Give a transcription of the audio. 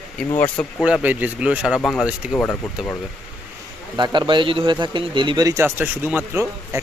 Imo WhatsApp করে আপনি এই ড্রেসগুলো সারা বাংলাদেশ থেকে অর্ডার করতে পারবেন। ঢাকার বাইরে যদি হয়ে থাকেন ডেলিভারি চার্জটা শুধুমাত্র